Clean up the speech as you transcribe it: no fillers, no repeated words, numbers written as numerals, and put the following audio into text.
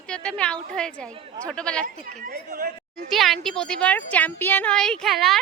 আমি আউট হয়ে যাই ছোটবেলার থেকে। আন্টি আন্টি প্রতিবার চ্যাম্পিয়ন হয় এই খেলার।